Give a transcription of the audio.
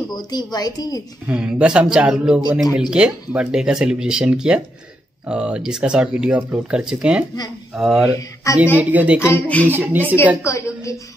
वो थी वही थी। बस हम चार लोगों ने मिलके बर्थडे का सेलिब्रेशन किया और जिसका short video upload कर चुके हैं। और ये वीडियो देखें निशु का। खोलूंगी।